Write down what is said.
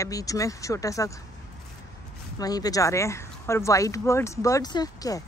बीच में छोटा सा, वहीं पे जा रहे हैं। और वाइट बर्ड्स हैं क्या है?